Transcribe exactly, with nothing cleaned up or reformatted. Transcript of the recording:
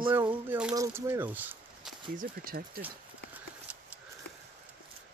Little, little, little tomatoes. These are protected.